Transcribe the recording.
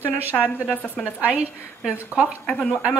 Dünne Scheiben sind das, dass man das eigentlich, wenn es kocht, einfach nur einmal